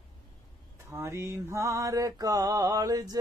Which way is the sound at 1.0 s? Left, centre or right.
Right.